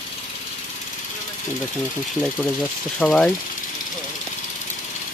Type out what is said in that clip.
দেখেন এখন সেলাই করে যাচ্ছে সবাই।